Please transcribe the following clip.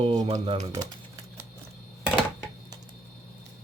맛 나는 거.